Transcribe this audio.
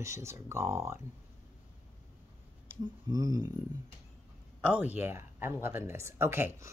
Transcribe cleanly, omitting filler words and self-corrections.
Bushes are gone. Oh yeah, I'm loving this. Okay.